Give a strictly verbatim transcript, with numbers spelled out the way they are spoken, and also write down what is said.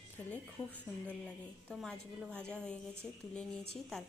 খেলে খুব সুন্দর লাগে। তো মাছগুলো ভাজা হয়ে গেছে, তুলে নিয়েছি। তারপর।